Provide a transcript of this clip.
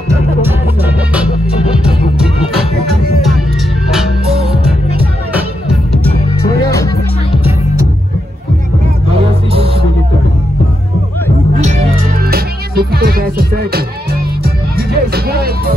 Começa. Sou eu. Valeu é o seguinte, Benitão. Você que conversa, certo? DJ, segura aí, por favor.